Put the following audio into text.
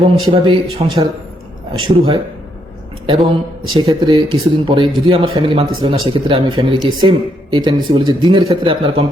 এবং সেভাবে সংসার শুরু হয়। এবং সেক্ষেত্রে কিছুদিন পরে যদিও আমার ফ্যামিলি মানতেছিল না, সেক্ষেত্রে আমি ফ্যামিলিকে সেম এই টেন্ডেন্সি বলি যে দিনের ক্ষেত্রে আপনার।